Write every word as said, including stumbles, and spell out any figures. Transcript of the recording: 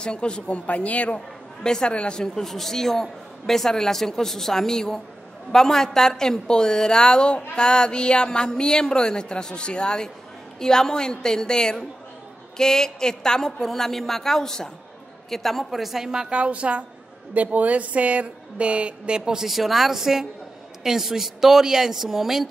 Con su compañero, ve esa relación con sus hijos, ve esa relación con sus amigos. Vamos a estar empoderados cada día más miembros de nuestras sociedades y vamos a entender que estamos por una misma causa, que estamos por esa misma causa de poder ser, de, de posicionarse en su historia, en su momento.